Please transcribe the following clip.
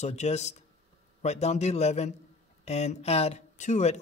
So just write down the 11 and add to it.